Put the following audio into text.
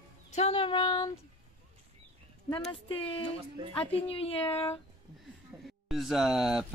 Turn around. Namaste. Namaste. Happy New Year. Is